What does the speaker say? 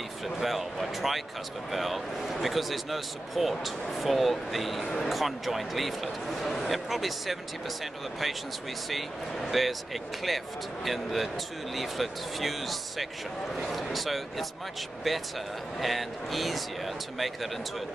Leaflet valve or tricuspid valve, because there's no support for the conjoint leaflet. In probably 70% of the patients we see, there's a cleft in the two leaflet fused section. So it's much better and easier to make that into a